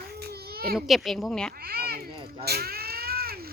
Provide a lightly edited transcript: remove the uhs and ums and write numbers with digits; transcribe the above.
เดี๋ยวหนูเก็บเองพวกเนี้ย ถ้าไม่แน่ใจ